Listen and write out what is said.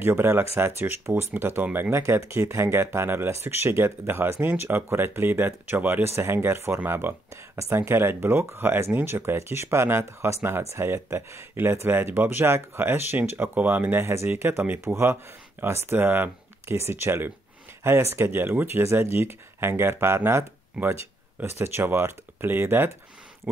Legjobb relaxációs pózt mutatom meg neked, két hengerpárnára lesz szükséged, de ha az nincs, akkor egy plédet csavarj össze hengerformába. Aztán kell egy blokk, ha ez nincs, akkor egy kis párnát használhatsz helyette, illetve egy babzsák, ha ez sincs, akkor valami nehezéket, ami puha, azt készíts elő. Helyezkedj el úgy, hogy az egyik hengerpárnát, vagy összecsavart plédet.